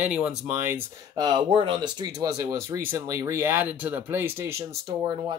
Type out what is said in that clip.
Anyone's minds. Word on the streets was it was recently re-added to the PlayStation Store and whatnot.